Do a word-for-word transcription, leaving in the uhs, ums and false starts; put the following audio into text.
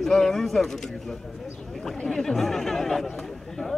Sir అను sir కొంచెం ఇట్లా.